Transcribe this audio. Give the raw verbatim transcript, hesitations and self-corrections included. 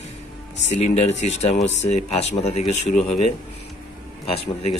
Cylinder system হচ্ছে ফাঁস মাথা থেকে শুরু হবে, ফাঁস মাথা থেকে।